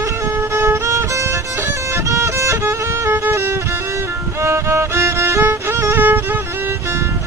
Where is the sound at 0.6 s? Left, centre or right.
Right.